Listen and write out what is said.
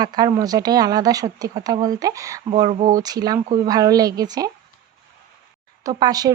থাকার মজাটাই আলাদা, সত্যি কথা বলতে। বর বউ ছিলাম, খুবই ভালো লেগেছে। তো পাশের।